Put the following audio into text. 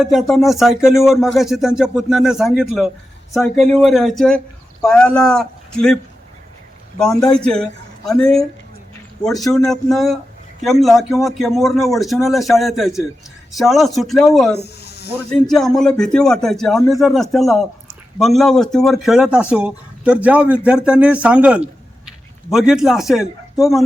येताना सायकलीवर, मगाशी त्यांच्या पुतण्याने सांगितलं, सायकलीवर यायचे, पायाला क्लिप बांधायचे आणि वडशिवण्यातनं केमला किंवा केमवरनं वडशिवण्याला शाळेत यायचे. शाळा सुटल्यावर गुरुजींची आम्हाला भीती वाटायची. आम्ही जर रस्त्याला बंगला वस्तीवर खेळत असो तर ज्या विद्यार्थ्यांनी सांगल, बघितलं असेल तो.